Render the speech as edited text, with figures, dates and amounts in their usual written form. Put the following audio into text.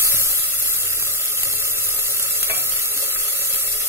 (no speech)